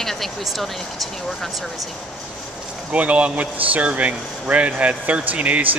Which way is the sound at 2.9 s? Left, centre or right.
Right.